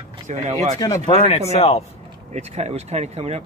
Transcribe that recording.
So now it's going to burn itself. It was kind of coming up.